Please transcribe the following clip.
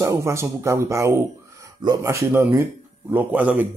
Sa yon fason pou ka prepare w lè w ap mache nan nwit, lè w kwaze avèk.